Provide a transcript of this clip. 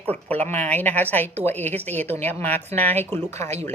กรดผลไม้นะคะ ใช้ตัว AHA ตัวเนี้ยมาร์กหน้าให้คุณลูกค้าอยู่